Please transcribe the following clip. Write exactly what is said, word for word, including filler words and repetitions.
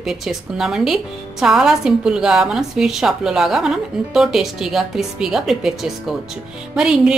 Prepare చేసుకుందామండి. చాలా సింపుల్గా మనం స్వీట్ షాప్లో లాగా మనం ఎంతో టేస్టీగా క్రిస్పీగా ప్రిపేర్ చేసుకోవచ్చు. మరి ఇంగ్రీడియంట్స్.